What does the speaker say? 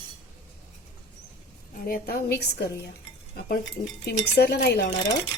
आणि आता मिक्स करूया. आपण ती मिक्सरला नाही लावणार आहोत.